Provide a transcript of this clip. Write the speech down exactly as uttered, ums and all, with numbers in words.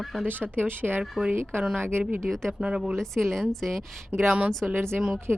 আপনাদের সাথেও শেয়ার করি, কারণ আগের ভিডিওতে আপনারা বলেছিলেন যে গ্রাম অঞ্চলের যে মুখে।